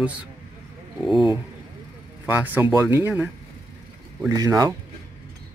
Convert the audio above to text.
O farração bolinha, né? Original.